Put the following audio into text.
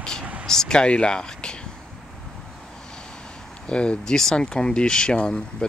Skylark. Decent condition, but